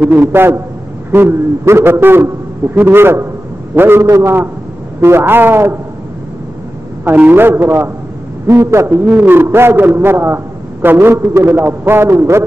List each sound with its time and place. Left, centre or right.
0.0 s a man's voice: right
7.2 s a man's voice: right
8.9 s a man's voice: centre; by 12.4 s right